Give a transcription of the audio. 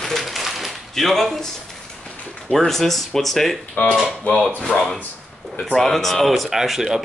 Do you know about this? Where is this? What state? Well, it's province. It's province? In, oh, it's actually up.